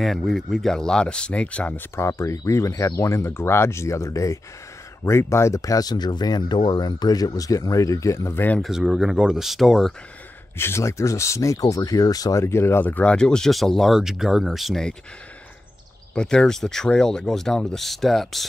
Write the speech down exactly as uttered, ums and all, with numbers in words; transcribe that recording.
We, we've got a lot of snakes on this property. We even had one in the garage the other day, right by the passenger van door, and Bridget was getting ready to get in the van because we were gonna go to the store. And she's like, there's a snake over here, so I had to get it out of the garage. It was just a large gardener snake. But there's the trail that goes down to the steps.